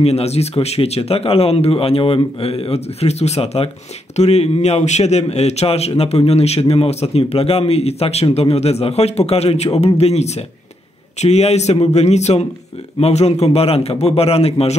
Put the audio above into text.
Imię, nazwisko w świecie, tak? Ale on był aniołem od Chrystusa, tak? Który miał 7 czasz napełnionych 7 ostatnimi plagami i tak się do mnie odezwał. Chodź, pokażę ci oblubienicę. Czyli ja jestem oblubienicą, małżonką baranka, bo baranek ma